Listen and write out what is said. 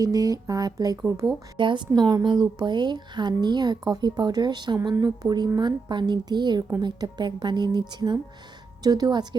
স্কিনে অ্যাপ্লাই করব। Just normal উপায়ে হানি আর কফি পাউডার সামান্য পরিমাণ পানি দিয়ে এরকম একটা প্যাক বানিয়ে নিচ্ছিলাম। যদিও আজকে।